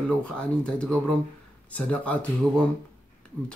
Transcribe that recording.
ከዓኒ እንታይ ትገብሮም? ሰደቃ ትህቦም።